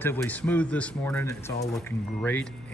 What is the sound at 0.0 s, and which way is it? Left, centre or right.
A man's voice, centre.